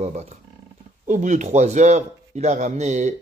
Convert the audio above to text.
Batra. Au bout de 3 heures, il a ramené.